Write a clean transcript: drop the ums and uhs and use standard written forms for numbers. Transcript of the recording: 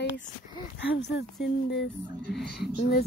Guys, I'm just in this.